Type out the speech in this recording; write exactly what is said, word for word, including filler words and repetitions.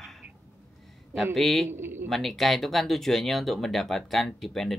Tapi Hmm, hmm, hmm. menikah itu kan tujuannya untuk mendapatkan dependent.